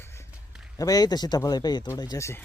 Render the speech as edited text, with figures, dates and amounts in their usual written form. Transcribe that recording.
हे बाई, इथं सीताफळ आहे पाहिजे, तोडायचे असे.